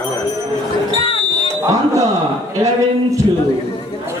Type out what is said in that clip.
अङ्क 11-2।